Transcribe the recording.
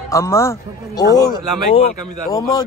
अम्मा ओ अम्मा।